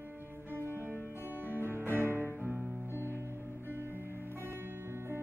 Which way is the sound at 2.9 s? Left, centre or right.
Left.